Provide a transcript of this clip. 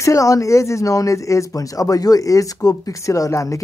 Pixel on edge is known as edge points. अब यो एजको पिक्सेलहरूलाई हामीले के